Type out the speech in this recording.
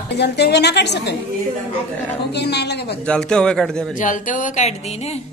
जलते हुए ना काट सके, ना लगे। जलते हुए काट दिया। जलते हुए काट दी ने।